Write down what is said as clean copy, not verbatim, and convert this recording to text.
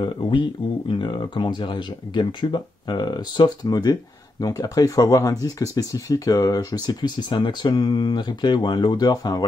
Wii ou une, comment dirais-je, GameCube, soft modée. Donc après, il faut avoir un disque spécifique, je ne sais plus si c'est un Action Replay ou un loader, enfin voilà.